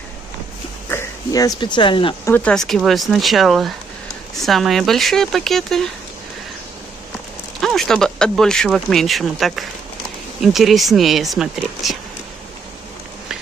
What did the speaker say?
Я специально вытаскиваю сначала самые большие пакеты, ну, чтобы от большего к меньшему так интереснее смотреть.